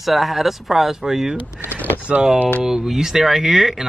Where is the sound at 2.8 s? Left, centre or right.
Centre.